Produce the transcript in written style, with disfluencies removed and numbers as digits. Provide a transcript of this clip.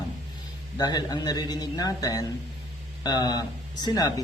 Dahil ang naririnig natin, sinabi